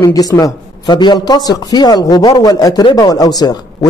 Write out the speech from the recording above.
من جسمها، فبيلتصق فيها الغبار والأتربة والأوساخ.